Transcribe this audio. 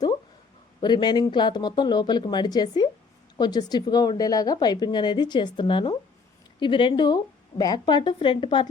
Remaining cloth మొత్తం లోపలికి మడిచేసి కొంచెం స్టిఫ్గా ఉండేలాగా పైపింగ్ అనేది చేస్తున్నాను. ఇవి రెండు back part, front part.